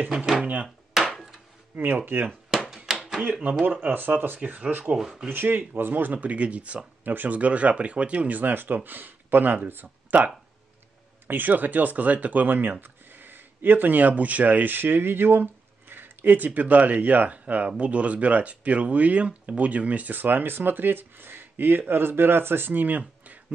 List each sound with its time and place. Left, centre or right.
0.1 s a sound: centre
1.7 s speech: right
2.1 s speech: right
2.5 s a sound: centre
3.9 s speech: right
4.9 s speech: centre
5.3 s speech: right
6.1 s speech: right